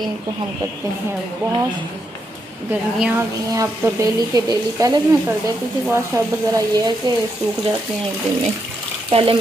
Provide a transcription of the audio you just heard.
इनको हम करते हैं वॉश। गर्मियाँ आ गई हैं अब तो डेली के डेली, पहले भी मैं कर देती थी वॉश, अब ज़रा ये है कि सूख जाते हैं एक दिन में। पहले।